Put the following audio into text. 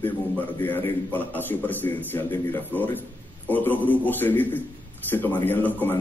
De bombardear el Palacio Presidencial de Miraflores. Otros grupos élite se tomarían los comandos.